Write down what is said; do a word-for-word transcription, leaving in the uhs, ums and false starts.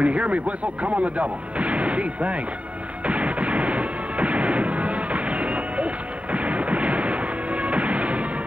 When you hear me whistle, come on the double. Gee, thanks.